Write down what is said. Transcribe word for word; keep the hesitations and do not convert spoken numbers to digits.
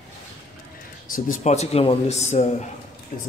So this particular one, this uh, is